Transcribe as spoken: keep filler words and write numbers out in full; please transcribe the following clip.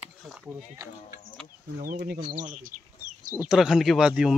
उत्तराखंड की वादियों में।